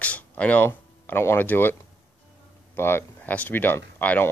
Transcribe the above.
I know, I don't want to do it, but it has to be done. I don't